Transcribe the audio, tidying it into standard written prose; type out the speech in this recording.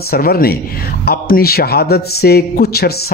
Server ने अपनी शहादत से कुछ अरसा।